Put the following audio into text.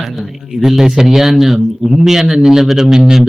இதுல சரியான உண்மையான நிலவரம் என்னன்னு.